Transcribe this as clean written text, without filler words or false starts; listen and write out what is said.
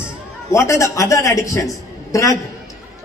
What are the other addictions? Drug.